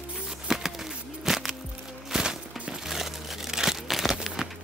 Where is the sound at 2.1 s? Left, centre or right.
Centre.